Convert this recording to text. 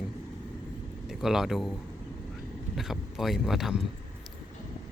เดี๋ยวก็รอดู นะครับเพราะเห็นว่าทำ